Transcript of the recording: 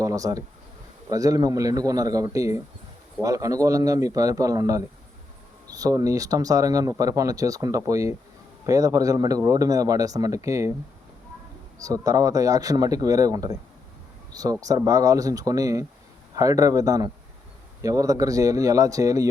ఒకసారి ప్రజలు మిమ్మల్ని ఎన్నుకున్నారు కాబట్టి వాళ్ళకు అనుకూలంగా మీ పరిపాలన ఉండాలి. సో నీ ఇష్టానుసారంగా నువ్వు పరిపాలన చేసుకుంటూ పోయి పేద ప్రజల మటుకు రోడ్డు మీద పాడేస్తే మటుకి సో తర్వాత యాక్షన్ మటుకు వేరేగా ఉంటుంది. సో ఒకసారి బాగా ఆలోచించుకొని హైడ్రా విధానం ఎవరి దగ్గర చేయాలి, ఎలా చేయాలి.